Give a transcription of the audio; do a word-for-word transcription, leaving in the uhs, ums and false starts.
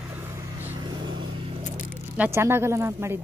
ನಾ ಚಂದ ಆಗಲ್ಲ ಅಂತ ಮಾಡಿದ್ದೆ.